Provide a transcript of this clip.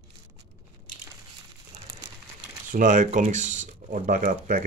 सुना है कॉमिक्स अड्डा का पैकेज।